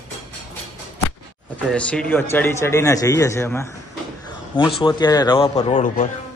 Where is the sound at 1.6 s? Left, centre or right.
Centre; by 6.1 s left.